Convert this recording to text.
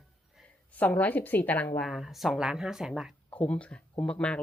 214 ตารางวา2,500,000 บาท คุ้มค่ะ คุ้มมากๆ